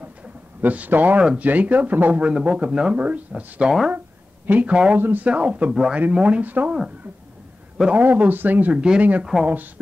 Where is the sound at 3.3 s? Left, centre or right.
Centre.